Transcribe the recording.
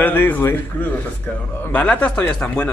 Güey. Estoy crudo, estás cabrón. Balatas todavía están buenas.